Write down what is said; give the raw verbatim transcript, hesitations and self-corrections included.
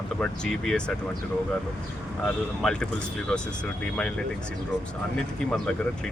దాంతోపాటు జీబీఎస్ అటువంటి రోగాలు, multiple sclerosis, demyelinating syndromes అన్నిటికీ మన దగ్గర ట్రీట్మెంట్.